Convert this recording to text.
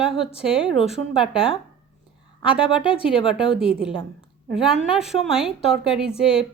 হচ্ছে রসুন বাটা, আদা বাটা, জিরে বাটাও দিয়ে দিলাম। রান্নার সময় তরকারি যে